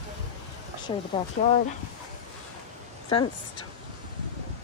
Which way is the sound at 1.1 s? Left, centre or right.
Centre.